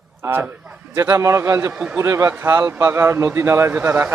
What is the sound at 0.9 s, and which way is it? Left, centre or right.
A man's voice, right.